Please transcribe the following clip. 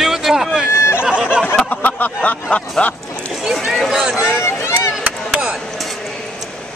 Do it, then do it. Come on, man. Come on.